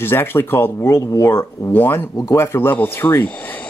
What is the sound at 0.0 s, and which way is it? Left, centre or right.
Speech, left.